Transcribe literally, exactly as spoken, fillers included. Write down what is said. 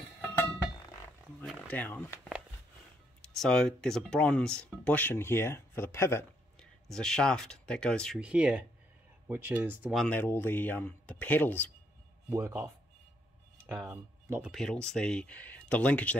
Right down. So there's a bronze bush in here for the pivot. There's a shaft that goes through here, which is the one that all the um, the pedals work off. Um, not the pedals, the, the linkage that